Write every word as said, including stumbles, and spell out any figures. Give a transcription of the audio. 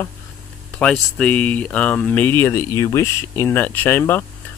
Place the um, media that you wish in that chamber.